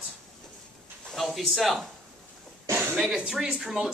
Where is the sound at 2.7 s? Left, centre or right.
Right.